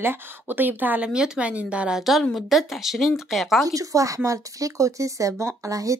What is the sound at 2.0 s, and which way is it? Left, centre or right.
Speech, centre.